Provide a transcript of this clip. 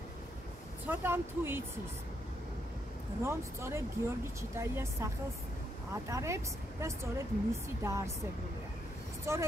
ცოტამ თუ იცის, რომ სწორედ გიორგი ჩიტაიას სახელს ატარებს და სწორედ მისი დაარსებულია. სწორედ.